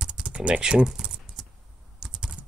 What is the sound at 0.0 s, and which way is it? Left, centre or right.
Speech, right.